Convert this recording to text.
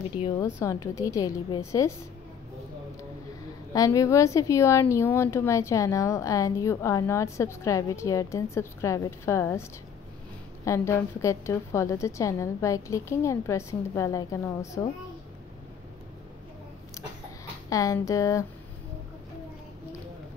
Videos onto the daily basis. And viewers, if you are new onto my channel and you are not subscribed yet, then subscribe it first, and don't forget to follow the channel by clicking and pressing the bell icon also. And